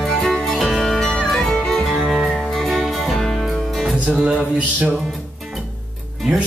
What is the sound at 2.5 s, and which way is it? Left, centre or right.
Music, centre.